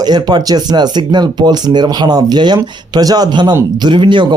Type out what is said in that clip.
ఏర్పాటు చేసిన signal poles నిర్వహణ వ్యయం ప్రజాధనం దుర్వినియోగం.